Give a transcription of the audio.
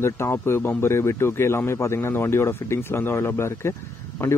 இந்த top, bumper, பெட்டுக்கு எல்லாமே பார்த்தீங்கன்னா இந்த வண்டியோட ஃபிட்டிங்ஸில் வந்து அவைலபிளாக இருக்குது. வண்டி.